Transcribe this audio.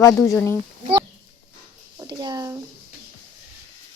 দুজনেই। উঠে যাও।